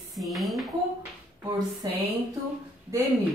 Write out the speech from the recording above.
5% de 1000.